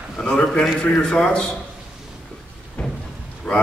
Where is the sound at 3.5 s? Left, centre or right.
Centre.